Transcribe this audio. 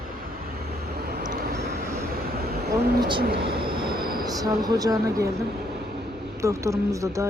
Onun için sağlık ocağına geldim. Doktorumuz da daha